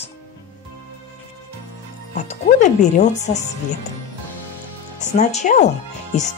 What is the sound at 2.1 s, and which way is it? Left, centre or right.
Speech, centre.